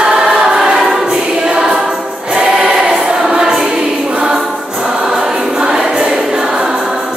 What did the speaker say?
Un día esta marisma, marisma eterna.